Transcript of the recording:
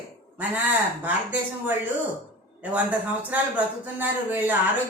మన భారతదేశం వాళ్ళు 100 సంవత్సరాలు బ్రతుకుతున్నారు, వీళ్ళ ఆరోగ్యం.